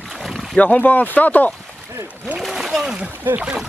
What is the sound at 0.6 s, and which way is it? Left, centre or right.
Speech, left.